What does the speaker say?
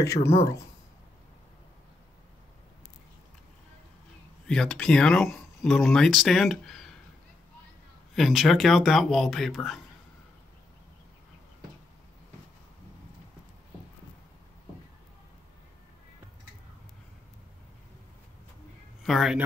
Picture of Merle. You got the piano, little nightstand, and check out that wallpaper. All right, now.